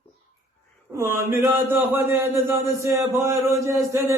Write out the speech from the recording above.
Van mîrata Xwedê nizani sê pay rojê ez tenê.